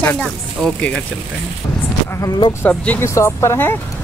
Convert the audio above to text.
Okay, घर चलते हैं। हम लोग सब्जी की शॉप पर हैं।